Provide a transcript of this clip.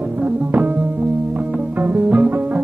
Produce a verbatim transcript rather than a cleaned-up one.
(no speech)